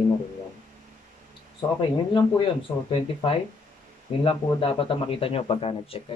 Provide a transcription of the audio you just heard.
Na rin yan. So, okay, yun lang po yun. So, 25, yun lang po dapat ang makita nyo pagka nag-check kayo.